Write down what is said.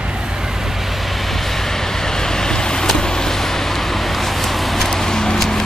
(no speech)